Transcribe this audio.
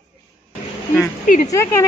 തിരിച്ചു വെക്കാൻ.